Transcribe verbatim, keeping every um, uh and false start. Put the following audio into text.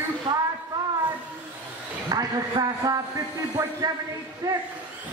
Five five. Michael's fast lap, fifteen point seven eight six.